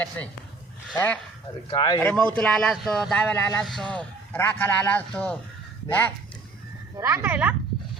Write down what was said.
नाही हा? अरे काय? अरे मौतीला आला असतो, दाव्याला आला असतो, राखाला आला असतो, हा? राखायला.